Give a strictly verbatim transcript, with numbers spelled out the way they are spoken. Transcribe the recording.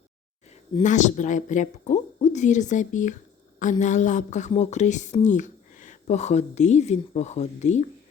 Наш Рябко у двір забіг, а на лапках мокрий сніг. Походив він, походив.